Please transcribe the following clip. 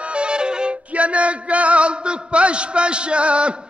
Gene kaldık baş başa.